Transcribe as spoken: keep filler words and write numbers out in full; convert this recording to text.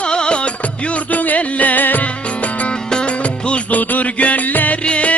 Yurdun elleri, tuzludur gölleri.